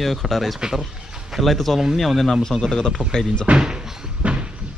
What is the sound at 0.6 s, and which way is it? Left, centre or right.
Speech, centre.